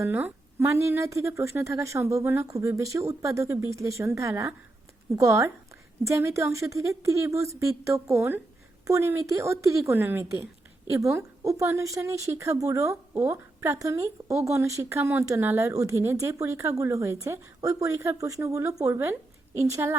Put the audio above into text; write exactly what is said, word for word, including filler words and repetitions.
জন্য মান নির্ণয় থেকে প্রশ্ন থাকার সম্ভাবনা খুবই বেশি। উৎপাদকের বিশ্লেষণ, ধারা, গড়, জ্যামিতি অংশ থেকে ত্রিভুজ, বৃত্ত, কোণ, পরিমিতি ও ত্রিকোণমিতি এবং উপানুষ্ঠানিক শিক্ষা ব্যুরো ও প্রাথমিক ও গণশিক্ষা মন্ত্রণালয়ের অধীনে যে পরীক্ষাগুলো হয়েছে ওই পরীক্ষার প্রশ্নগুলো পড়বেন ইনশাল্লাহ।